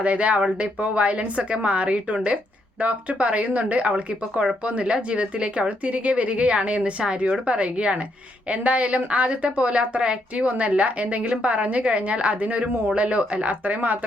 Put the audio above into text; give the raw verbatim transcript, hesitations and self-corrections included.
അതായത് അവളുടെ ഇപ്പോൾ വയലൻസ് ഒക്കെ മാറിയിട്ടുണ്ട്. ഡോക്ടർ പറയുന്നുണ്ട് അവൾക്കിപ്പോൾ കുഴപ്പമൊന്നുമില്ല, ജീവിതത്തിലേക്ക് അവൾ തിരികെ വരികയാണ് എന്ന് ശാരിയോട് പറയുകയാണ്. എന്തായാലും ആദ്യത്തെ പോലെ അത്ര ആക്റ്റീവ് ഒന്നല്ല, എന്തെങ്കിലും പറഞ്ഞു കഴിഞ്ഞാൽ അതിനൊരു മൂളലോ അല്ല അത്രയും മാത്രമേ.